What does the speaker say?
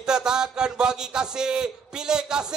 Kita tak akan bagi kasih, pilih kasih.